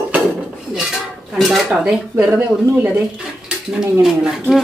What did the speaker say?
കണ്ടോട്ടോ, അതെ വെറുതെ ഒന്നുമില്ല, അതെ ഇങ്ങനെ ഇങ്ങനെ ഇളക്കി.